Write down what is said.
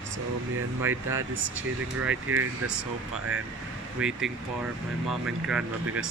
So me and my dad is chilling right here in the sofa and waiting for my mom and grandma because